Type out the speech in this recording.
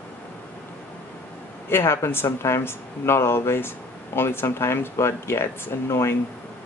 It happens sometimes, not always, only sometimes, but yeah, it's annoying.